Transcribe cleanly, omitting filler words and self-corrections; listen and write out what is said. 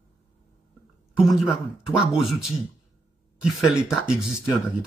Pou moun ki pa konnen, 3 gwo zouti ki fè Leta egziste antanke.